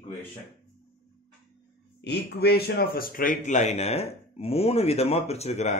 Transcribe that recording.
Equation of a straight line மூணு விதமா பிரிச்சிருக்கிறாங்க.